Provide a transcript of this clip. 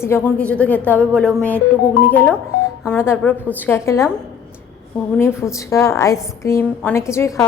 যখন কিছু তো খেতে হবে বলে মেয়ে একটু ঘুগনি খেলো, আমরা তারপরে ফুচকা খেলাম। ঘুগনি, ফুচকা, আইসক্রিম অনেক কিছুই খাওয়া।